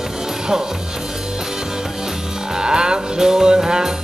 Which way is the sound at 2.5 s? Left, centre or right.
Centre.